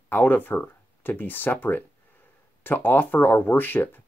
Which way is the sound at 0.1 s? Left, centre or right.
Left.